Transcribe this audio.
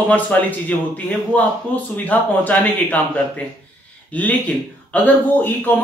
Commerce वाली चीजें होती हैं वो आपको सुविधा पहुंचाने के काम करते हैं। लेकिन अगर वो ई